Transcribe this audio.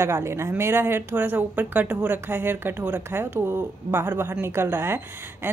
लगा लेना है। मेरा हेयर थोड़ा सा ऊपर कट हो रखा है, हेयर कट हो रखा है, तो बाहर बाहर निकल रहा है।